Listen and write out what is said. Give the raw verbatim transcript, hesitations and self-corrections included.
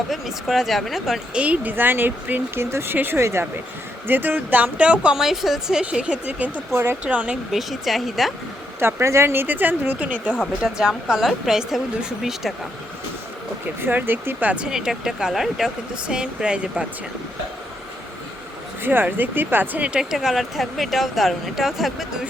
Miss করা যাবে না, কারণ এই ডিজাইন, এই প্রিন্ট কিন্তু শেষ হয়ে যাবে। যেহেতু দামটাও কমাই ফেলছে, সেক্ষেত্রে কিন্তু প্রোডাক্টের অনেক বেশি চাহিদা। তো আপনারা যারা নিতে চান দ্রুত নিতে হবে। এটা জাম কালার, প্রাইস থাকবে দুশো বিশ টাকা। ওকে ভিউয়ার, দেখতেই পাচ্ছেন এটা একটা কালার, এটাও কিন্তু সেম প্রাইজে পাচ্ছেন। ভিউয়ার দেখতেই পাচ্ছেন এটা একটা কালার থাকবে, এটাও দারুণ, এটাও থাকবে দুশো।